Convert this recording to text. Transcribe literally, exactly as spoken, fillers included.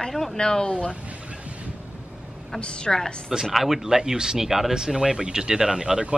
I don't know. I'm stressed. Listen, I would let you sneak out of this in a way, but you just did that on the other question.